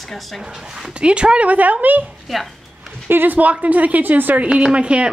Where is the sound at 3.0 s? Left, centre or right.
Right.